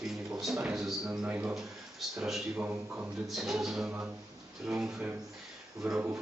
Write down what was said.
Nie powstanie ze względu na jego straszliwą kondycję, ze względu na triumfy wrogów.